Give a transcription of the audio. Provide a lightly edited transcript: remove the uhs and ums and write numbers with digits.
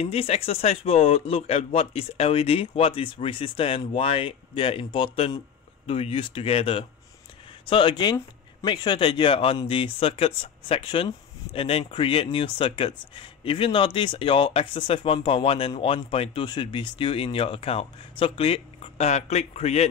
In this exercise, we'll look at what is LED, what is resistor, and why they are important to use together. So again, make sure that you are on the circuits section and then create new circuits. If you notice, your exercise 1.1 and 1.2 should be still in your account. So click create.